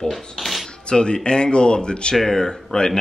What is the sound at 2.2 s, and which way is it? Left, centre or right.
Speech, centre.